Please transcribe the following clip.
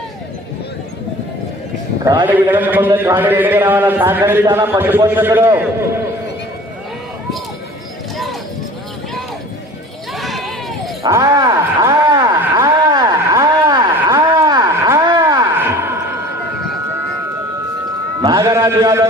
కాడి విడవక ముందు కాడి ఎదుగు రావాలా, సహకరించాలా పశు పోషకులు. ఆ ఆ ఆ ఆ ఆ ఆ. నాగరాజు యాదవ్.